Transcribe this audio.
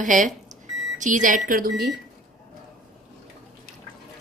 है चीज़ ऐड कर दूंगी।